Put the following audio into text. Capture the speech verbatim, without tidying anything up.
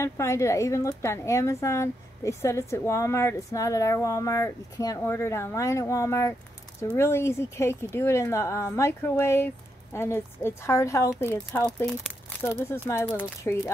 Can't find it. I even looked on Amazon. They said it's at Walmart. It's not at our Walmart. You can't order it online at Walmart. It's a really easy cake. You do it in the uh, microwave, and it's it's heart healthy. It's healthy. So this is my little treat.